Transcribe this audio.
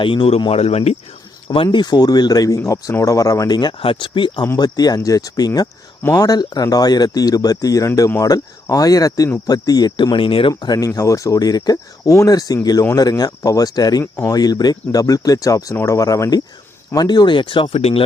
500 model வண்டி. வண்டி 4 wheel driving ஆப்ஷனோட வர வண்டிங்க. HP 55 ஹெச்பிங்க. Model 2022 model. 1038 மணி நேரம் ரன்னிங் ஹவர்ஸ் ஓடி இருக்கு. Owner single ஓனருங்க. Power steering, oil brake, double clutch ஆப்ஷனோட வர வண்டி. வண்டியோட எக்ஸ்ட்ரா ஃபிட்டிங்கில்.